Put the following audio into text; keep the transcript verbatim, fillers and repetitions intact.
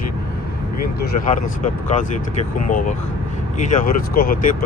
Він дуже гарно себе показує в таких умовах. І для городського типу.